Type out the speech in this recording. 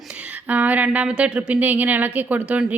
രണ്ടാമത്തെ ട്രിപ്പിന്റെ ഇങ്ങനെ ഇളക്കി കൊടുത്തുകൊണ്ടിരിക്കും.